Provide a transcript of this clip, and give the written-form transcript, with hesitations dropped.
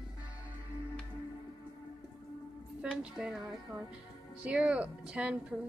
Fence banner icon. 0 10.